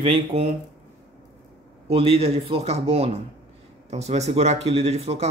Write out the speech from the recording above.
Vem com o líder de fluorcarbono. Então você vai segurar aqui o líder de